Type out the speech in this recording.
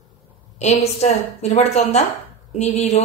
A mister, వినబడుతోందా? Navy